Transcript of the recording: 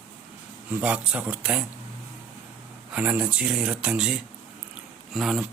பாக்ஸாக கொடுத்தேன். ஆனால் அந்த 025 நானும்.